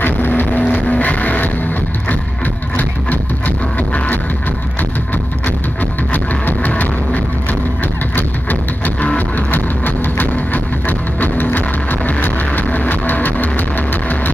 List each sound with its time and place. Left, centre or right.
0.0 s vehicle: left
0.5 s music: left
2.8 s music: left
5.8 s music: left
12.5 s vehicle: left